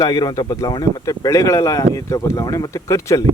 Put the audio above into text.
ಆಗಿರುವಂಥ ಬದಲಾವಣೆ ಮತ್ತು ಬೆಳೆಗಳಲ್ಲಿ ಆಗಿರುವಂಥ ಬದಲಾವಣೆ ಮತ್ತು ಖರ್ಚಲ್ಲಿ.